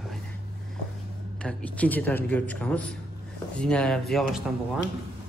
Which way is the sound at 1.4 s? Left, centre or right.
Centre.